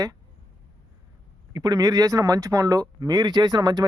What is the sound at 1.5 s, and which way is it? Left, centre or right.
A man's voice, right.